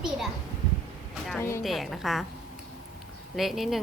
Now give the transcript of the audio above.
ติดอ่ะ ดาวนี่แตกนะคะ เละนิดนึง